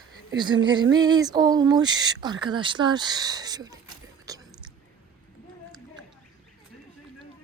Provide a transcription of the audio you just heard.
Üzümlerimiz olmuş arkadaşlar. Şöyle bakayım.